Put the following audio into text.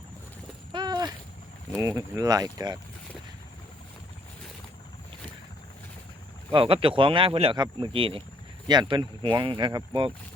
หนูหลายกาด เว้ากับเจ้าของนาเพิ่นแล้วครับเมื่อกี้นี่ย่านเพิ่นห่วงนะครับบ่